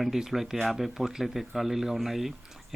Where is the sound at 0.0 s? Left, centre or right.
Centre.